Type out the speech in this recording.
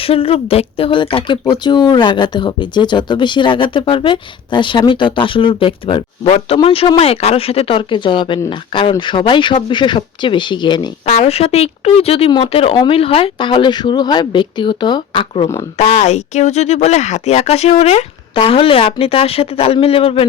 আসল রূপ দেখতে হলে তাকে প্রচুর রাগাতে হবে। যে যত বেশি রাগাতে পারবে তার স্বামী তত আসল রূপ দেখতে পারবে। বর্তমান সময়ে কারোর সাথে তর্কে জড়াবেন না, কারণ সবাই সব বিষয়ে সবচেয়ে বেশি জ্ঞানী। কারোর সাথে একটু যদি মতের অমিল হয় তাহলে শুরু হয় ব্যক্তিগত আক্রমণ। তাই কেউ যদি বলে হাতি আকাশে ওড়ে, তাহলে আপনি তার সাথে তাল মিলিয়ে বলবেন।